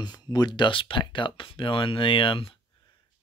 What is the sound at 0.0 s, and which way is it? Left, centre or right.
Speech, left.